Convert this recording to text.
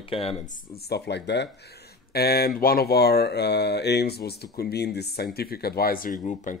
can and stuff like that. And one of our aims was to convene this scientific advisory group and